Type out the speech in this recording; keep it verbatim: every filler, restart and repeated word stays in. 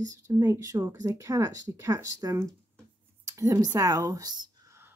Just to make sure, because they can actually catch them themselves.